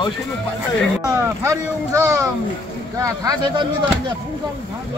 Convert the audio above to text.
파리홍삼. 자, 다 돼갑니다. 이제 홍삼 다.